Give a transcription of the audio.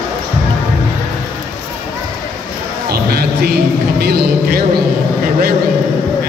On mat D, Camilo Guerrero.